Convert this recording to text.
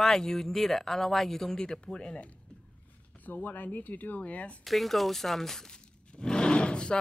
You need it, otherwise you don't need to put in it. So what I need to do is sprinkle some.